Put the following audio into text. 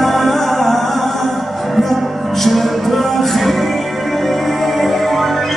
של פרחים.